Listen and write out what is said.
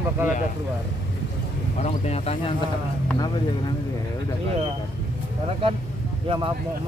Bakal ada keluar. Orang bertanya-tanya ntar, kenapa dia, kenapa dia, ya udah. Iya. Karena kan ya maaf.